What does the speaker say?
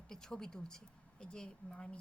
একটা ছবি তুলছে। এই যে আর্মি।